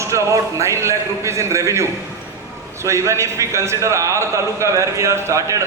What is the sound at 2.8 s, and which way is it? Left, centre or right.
A man's voice, right.